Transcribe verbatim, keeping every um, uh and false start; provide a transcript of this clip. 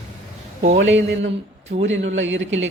ഓലയിൽ നിന്നും ചൂലിനുള്ള ഈർക്കിലേക്ക്.